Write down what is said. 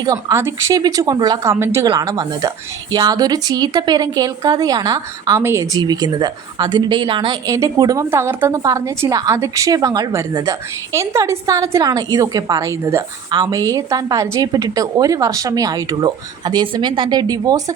അധിക്ഷേപിച്ചുകൊണ്ടുള്ള കമന്റുകളാണ് വന്നത്. യാതൊരു ചീത്ത പേരും കേൾക്കാതെയാണ് അമേയ ജീവിക്കുന്നത്. അതിനിടയിലാണ് എന്റെ കുടുംബം തകർത്തെന്ന് പറഞ്ഞ് ചില അധിക്ഷേപങ്ങൾ വരുന്നത്. എന്തടിസ്ഥാനത്തിലാണ് ഇതൊക്കെ പറയുന്നത്? അമയെ താൻ പരിചയപ്പെട്ടിട്ട് ഒരു വർഷമേ ആയിട്ടുള്ളൂ. അതേസമയം തന്റെ ഡിവോഴ്സ്.